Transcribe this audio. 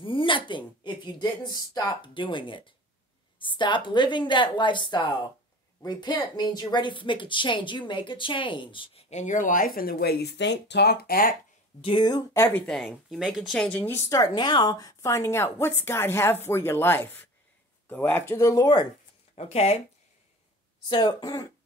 Nothing if you didn't stop doing it. Stop living that lifestyle. Repent means you're ready to make a change. You make a change in your life and the way you think, talk, act, do everything. You make a change and you start now finding out what's God have for your life. Go after the Lord. Okay? So